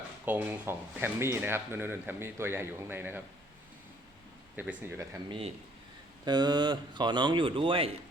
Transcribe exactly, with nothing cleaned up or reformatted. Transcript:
กรงของแทมมี่นะครับนู่นๆแทมมี่ตัวใหญ่อยู่ข้างในนะครับ จะไปอยู่กับแทมมี่ เธอขอน้องอยู่ด้วย